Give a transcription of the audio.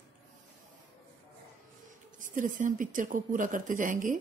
इस तरह से हम पिक्चर को पूरा करते जाएंगे।